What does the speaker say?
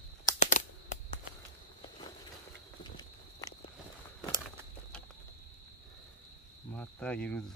またいるぞ。